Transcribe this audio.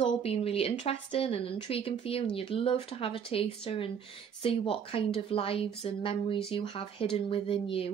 All been really interesting and intriguing for you, and you'd love to have a taster and see what kind of lives and memories you have hidden within you.